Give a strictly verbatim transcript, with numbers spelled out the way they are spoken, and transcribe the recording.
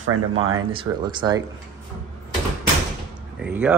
Friend of mine, this is what it looks like. There you go.